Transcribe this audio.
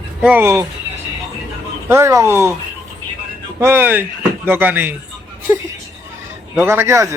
এ বাবু, এই বাবু, এই দোকানি, দোকানে কি আছে?